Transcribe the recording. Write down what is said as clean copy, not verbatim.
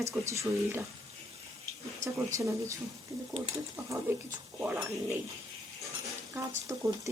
করছে শরীরটা, ইচ্ছা করছে না কিছু, কিন্তু করতে তো হবে, কিছু করার নেই, কাজ তো করতে।